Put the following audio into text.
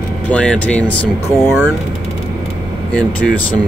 Planting some corn into some